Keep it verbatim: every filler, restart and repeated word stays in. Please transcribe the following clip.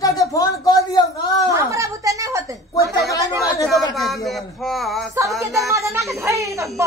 के फोन कर दियौ ना। हमरा बुते नहीं होते। कोई कमाई उमाई नहीं तो ओकरा कह दियौ। सबके दरवाजा ना के धइल।